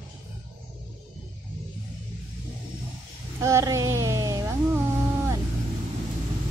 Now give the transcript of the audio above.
Hore, bangun.